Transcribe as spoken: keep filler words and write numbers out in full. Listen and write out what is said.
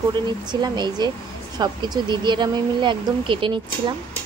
করে নিচ্ছিলাম। এই যে সব কিছু দিদি আর আমি মিলে একদম কেটে নিচ্ছিলাম।